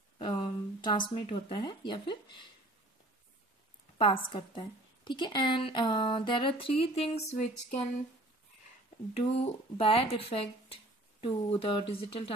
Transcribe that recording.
Transmit होता है या फिर पास करता है, ठीक है। And there are three things which can do bad effect to the digital.